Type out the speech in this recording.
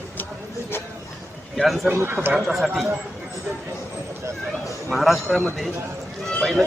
कॅन्सरमुक्त भारतासाठी महाराष्ट्रामध्ये पहिलं.